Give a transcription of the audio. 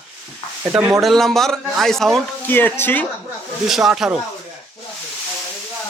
এটা model number I sound KHC 218।